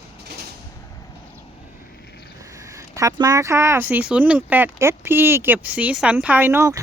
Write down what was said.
ถัดมาค่ะ 4018 SP เก็บสีสันภายนอก